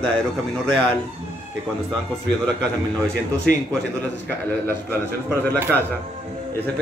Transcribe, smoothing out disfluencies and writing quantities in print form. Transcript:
Verdadero camino real, que cuando estaban construyendo la casa en 1905, haciendo las explanaciones para hacer la casa, ese